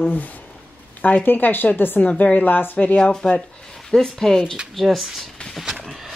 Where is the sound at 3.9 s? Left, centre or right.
Centre.